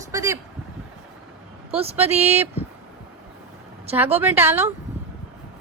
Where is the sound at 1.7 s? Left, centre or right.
Right.